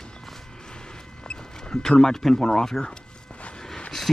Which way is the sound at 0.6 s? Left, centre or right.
Left.